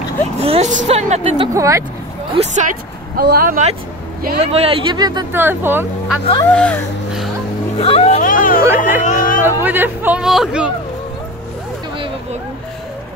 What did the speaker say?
Prestaň ma tento kovať, kúsať a lámať, lebo ja jebiem ten telefón a bude vo vlogu. To bude vo vlogu.